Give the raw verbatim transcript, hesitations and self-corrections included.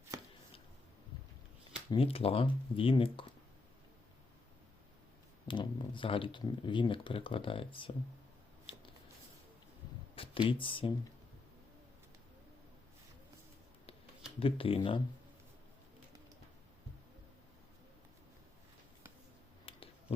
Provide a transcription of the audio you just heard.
Мітла, віник. Ну, взагалі-то віник перекладається. Птиці, дитина.